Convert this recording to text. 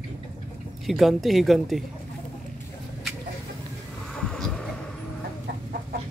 Higante, higante.